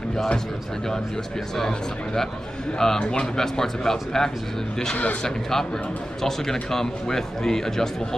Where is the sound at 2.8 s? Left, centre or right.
Centre.